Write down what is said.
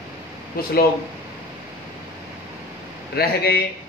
कुछ लोग रह गए।